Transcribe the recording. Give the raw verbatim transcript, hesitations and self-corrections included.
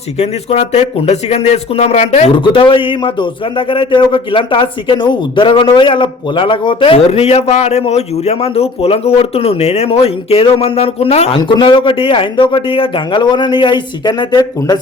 Chicken తీసుకుని వస్తే కుండ చికెన్ చేసుకుందాం రా అంటే ఉరుకుతా పోయి మా దోస్తుగాని దగ్గర అయితే ఒక కిలంతా చికెన్ ఉద్దరగొండ పోయి అలా పొలాలకు పోతే ఓర్నియవ్వ ఆడేమో యూరియా మందు పొలంకు కొడుతుండు, నేనేమో ఇంకేదో మందు అనుకున్నా. అనుకున్నది ఒకటి అయింది ఒకటి. ఇక గంగలు పోనని ఈ చికెన్ అయితే కుండ.